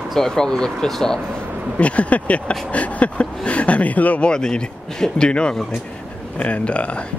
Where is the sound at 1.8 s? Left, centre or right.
Left.